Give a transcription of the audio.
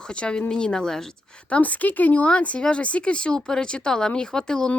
Хоча він мені належить. Там скільки нюансів, я вже скільки всього перечитала, а мені хватило.